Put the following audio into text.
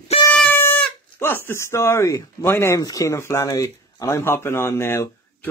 What's the story? My name's Cianan Flannery and I'm hopping on now.